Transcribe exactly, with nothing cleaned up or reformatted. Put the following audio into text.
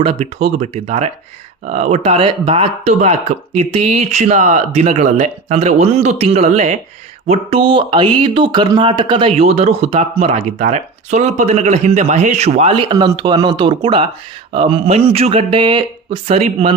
ಬಿಟ್ಟು ಹೋಗಿಬಿಟ್ಟಿದ್ದಾರೆ. ಆ, ಒಟ್ಟಾರೆ back to back ಇತ್ತೀಚಿನ ದಿನಗಳಲ್ಲೇ, ಅಂದರೆ ಒಂದು ತಿಂಗಳಲ್ಲೇ ಒಟ್ಟು ಐದು ಕರ್ನಾಟಕದ ಯೋಧರು ಹುತಾತ್ಮರಾಗಿದ್ದಾರೆ. ಸ್ವಲ್ಪ ದಿನಗಳ ಹಿಂದೆ ಮಹೇಶ್ ವಾಲಿ ಅನ್ನಂಥ ಅನ್ನುವಂಥವ್ರು ಕೂಡ ಆ, ಮಂಜುಗಡ್ಡೆ ಸರಿ.